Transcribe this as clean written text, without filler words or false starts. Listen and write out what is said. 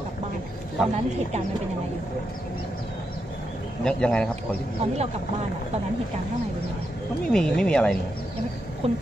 กลับบ้านตอนนั้นเหตุการณ์มันเป็นยังไง ยังไงนะครับขออีกที ตอนที่เรากลับบ้านอะตอนนั้นเหตุการณ์ข้างในเป็นยังไง ก็ไม่มีอะไรนี่ ยังไม่คน